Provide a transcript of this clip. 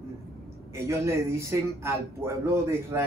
Ellos le dicen al pueblo de Israel.